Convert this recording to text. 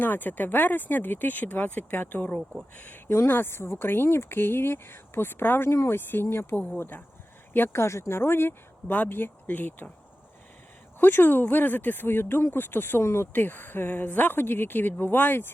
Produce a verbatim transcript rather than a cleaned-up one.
п'ятнадцяте вересня дві тисячі двадцять п'ятого року. І у нас в Україні, в Києві, по-справжньому осіння погода. Як кажуть в народі, баб'є літо. Хочу виразити свою думку стосовно тих заходів, які відбуваються.